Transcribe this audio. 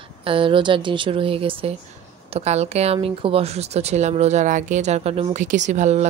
রোজার দিন শুরু হয়ে গেছে। তো কালকে আমি খুব অসুস্থ ছিলাম রোজার আগে, যার কারণে মুখে কিছুই ভালো।